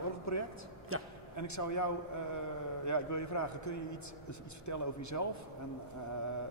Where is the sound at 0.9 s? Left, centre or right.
Right.